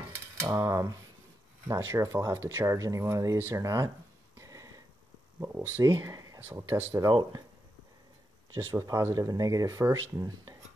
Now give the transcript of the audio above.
Not sure if I'll have to charge any one of these or not, but we'll see. Guess I'll test it out just with positive and negative first and